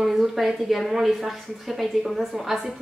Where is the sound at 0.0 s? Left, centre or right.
Centre.